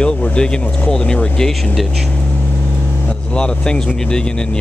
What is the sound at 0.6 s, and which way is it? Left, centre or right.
Speech, left.